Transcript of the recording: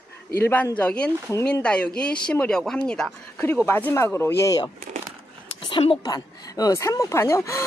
일반적인 국민다육이 심으려고 합니다. 그리고 마지막으로 얘요. 삽목판. 삽목판이요?